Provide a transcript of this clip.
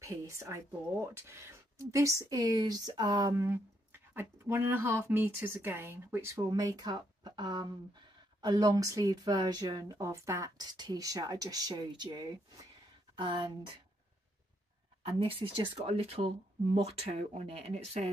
piece I bought. This is 1.5 meters again, which will make up a long sleeved version of that t-shirt I just showed you. And this has just got a little motto on it, and it says,